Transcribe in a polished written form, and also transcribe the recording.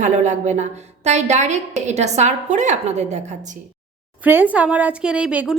ভালো লাগবে না, তাই ডাইরেক্ট এটা সার্ভ করে আপনাদের দেখাচ্ছি। ফ্রেন্ডস, আমার আজকের এই বেগুন